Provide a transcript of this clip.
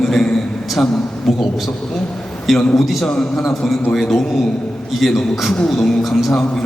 오늘은 참 뭐가 없었고 이런 오디션 하나 보는 거에 너무 이게 너무 크고 너무 감사하고.